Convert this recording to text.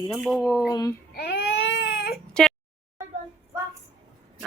தான் போவோம். சரி.